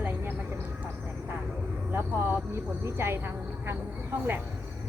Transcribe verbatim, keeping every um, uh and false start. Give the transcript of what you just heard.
อะไรเนี่ยมันจะมีความแตกต่าง แล้วพอมีผลวิจัยทางทางห้องแลบ